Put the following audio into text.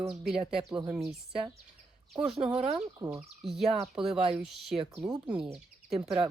Біля теплого місця. Кожного ранку я поливаю ще клубні.